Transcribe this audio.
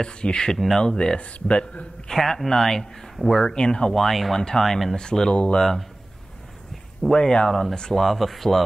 You should know this, but Kat and I were in Hawaii one time in this little, way out on this lava flow.